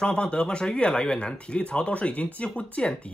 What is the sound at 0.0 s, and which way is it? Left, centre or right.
Speech, left.